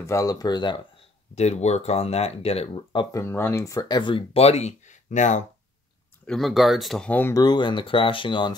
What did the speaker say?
Developer that did work on that and get it up and running for everybody. Now, in regards to homebrew and the crashing on